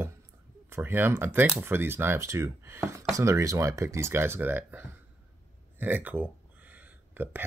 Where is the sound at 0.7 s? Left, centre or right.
Right.